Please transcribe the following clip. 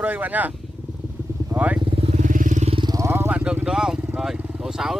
Đây các bạn nhá. Đấy. Đó, các bạn được không? Rồi, tổ 6.